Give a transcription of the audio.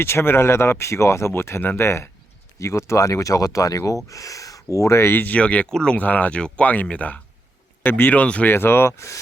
채밀 하려다가 비가 와서 못했는데 이것도 아니고 저것도 아니고 올해 이 지역의 꿀농사는 아주 꽝입니다. 밀원수에서.